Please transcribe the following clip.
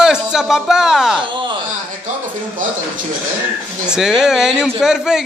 ¡Esa, papá! Ah, el combo fino un po' il Se ve venir un perfecto.